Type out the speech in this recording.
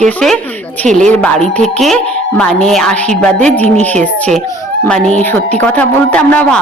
এসে ছেলের বাড়ি থেকে মানে আশীর্বাদের জিনিস এসছে। মানে সত্যি কথা বলতে আমরা।